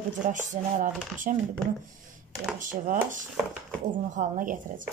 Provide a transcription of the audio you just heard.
Bu cür aş üzərinə əlavə etmişəm. İndi bunu yavaş-yavaş ovunluq halına gətirəcəm.